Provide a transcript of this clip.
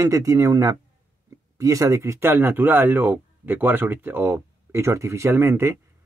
Tiene una pieza de cristal natural o de cuarzo o hecho artificialmente.